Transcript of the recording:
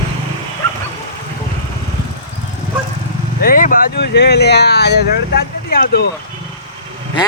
એ બાજુ છે લે, આ રડતા જ નથી આવતો. હે.